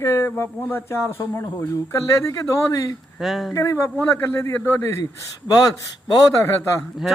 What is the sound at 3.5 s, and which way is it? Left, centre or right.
A man's voice, left.